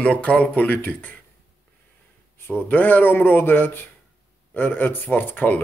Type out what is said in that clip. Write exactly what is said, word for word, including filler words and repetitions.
Lokalpolitik. Så det här området är ett svartskalle.